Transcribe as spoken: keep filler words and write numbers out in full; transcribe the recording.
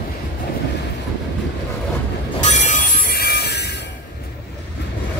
(no speech)